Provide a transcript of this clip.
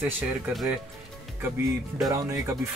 Share कर रहे, कभी डरावने कभी।